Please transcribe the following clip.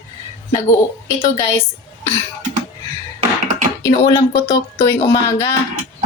Ito guys, inuulam ko to tuwing umaga.